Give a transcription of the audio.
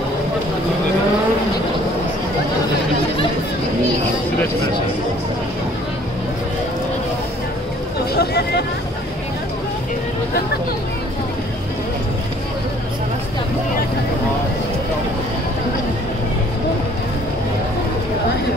失礼しました。